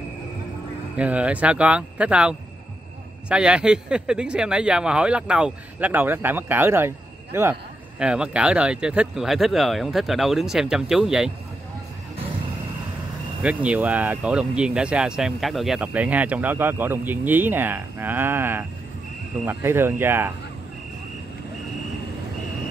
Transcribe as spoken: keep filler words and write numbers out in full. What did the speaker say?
Ờ, sao con? Thích không? Sao vậy? Đứng xem nãy giờ mà hỏi lắc đầu, lắc đầu lắc tại mắc cỡ thôi, đúng không? Ờ, mắc cỡ thôi chứ thích thì phải thích rồi, không thích rồi đâu đứng xem chăm chú vậy. Rất nhiều à, cổ động viên đã ra xem các đội ghe tập luyện ha, trong đó có cổ động viên nhí nè, à, khuôn mặt thấy thương chưa.